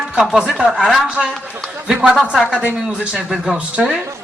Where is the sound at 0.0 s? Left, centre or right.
Centre.